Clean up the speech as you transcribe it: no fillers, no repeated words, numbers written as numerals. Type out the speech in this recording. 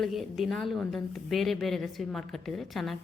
ದಿನಾಲು ಒಂದೊಂದು ಬೇರೆ ಬೇರೆ ರೆಸಿಪಿ ಮಾಡಿಕಟ್ಟಿದ್ರೆ ಚೆನ್ನಾಗಿ.